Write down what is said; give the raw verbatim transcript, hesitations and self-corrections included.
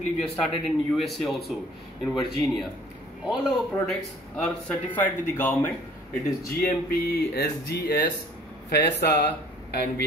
We have started in U S A also, in Virginia. All our products are certified with the government. It is G M P, S G S, FESA, and we